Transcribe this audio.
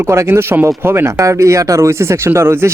করা কিন্তু সম্ভব হবে না। আর ইয়াটা রয়েছে, সেকশনটা রয়েছে।